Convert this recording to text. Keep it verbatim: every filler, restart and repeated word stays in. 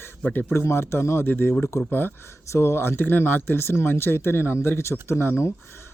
But ఎప్పుడు మారుతానో అది దేవుడి కృప. సో అందుకనే నాకు తెలిసిన మంచి అయితే నేను అందరికీ చెప్తున్నాను.